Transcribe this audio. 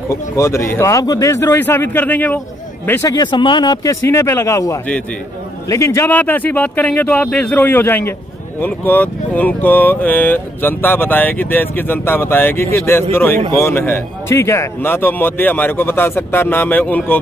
खोद रही है। तो आपको देशद्रोही साबित कर देंगे वो। बेशक ये सम्मान आपके सीने पे लगा हुआ है। जी जी। लेकिन जब आप ऐसी बात करेंगे तो आप देशद्रोही हो जाएंगे। उनको जनता बताएगी, देश की जनता बताएगी कि देशद्रोही कौन है। ठीक है। ना तो मोदी हमारे को बता सकता, ना मैं उनको।